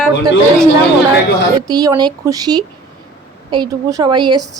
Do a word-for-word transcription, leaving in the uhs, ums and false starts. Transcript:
করতে পেরেছিলাম, ওরা এতেই অনেক খুশি। এইটুকু সবাই এসছে।